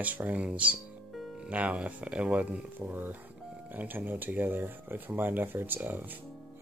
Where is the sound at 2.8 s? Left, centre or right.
Right.